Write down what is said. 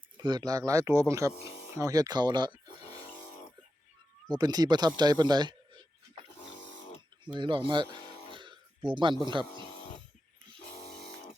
พืชหลากหลายตัวเบิ่งครับ เฮาเฮ็ดข้าวละบ่เป็นที่ประทับใจปานใด เลยลองมาปลูกมันเบิ่งครับ